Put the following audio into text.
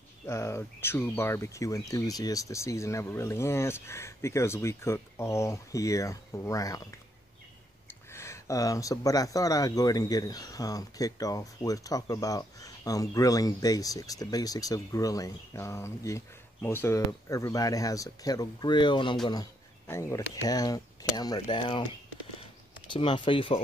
true barbecue enthusiast, the season never really ends because we cook all year round. But I thought I'd go ahead and get it kicked off with talk about grilling basics, the basics of grilling. Most of everybody has a kettle grill, and I'm gonna angle the camera down to my faithful.